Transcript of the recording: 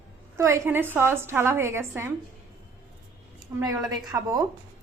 তো এখানে সস ঢালা হয়ে গেছে, আমরা এগুলো দিয়ে খাবো।